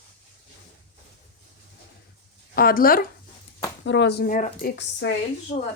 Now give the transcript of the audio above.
Адлер. Розмір XL, жилет.